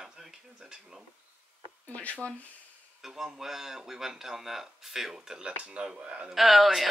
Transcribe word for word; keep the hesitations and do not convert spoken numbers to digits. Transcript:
Is that okay? Is that too long? Which one? The one where we went down that field that led to nowhere and then we Oh, yeah.